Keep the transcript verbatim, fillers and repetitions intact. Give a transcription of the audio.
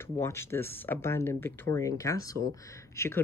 To watch this abandoned Victorian castle. She couldn't.